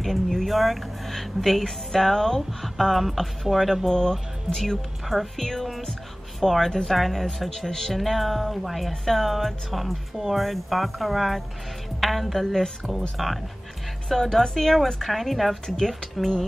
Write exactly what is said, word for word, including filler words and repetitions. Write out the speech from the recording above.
In New York. They sell um, affordable dupe perfumes for designers such as Chanel, Y S L, Tom Ford, Baccarat, and the list goes on. So Dossier was kind enough to gift me